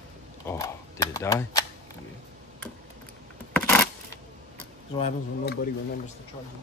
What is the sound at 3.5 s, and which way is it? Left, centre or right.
Coin, centre.